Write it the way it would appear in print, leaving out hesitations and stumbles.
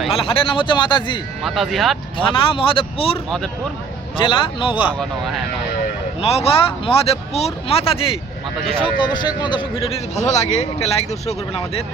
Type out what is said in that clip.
তাহলে হাটের নাম হচ্ছে মাতাজি। মাতাজি হাট, থানা মহাদেবপুর, মহাদেবপুর, জেলা নওগাঁ। নওগাঁ, হ্যাঁ, নওগাঁ। নওগাঁ মহাদেবপুর মাতাজি। মাতাজি। দর্শক অবশ্যই কোনো দর্শক ভিডিওটি যদি ভালো লাগে একটা লাইক দর্শক করবেন আমাদের।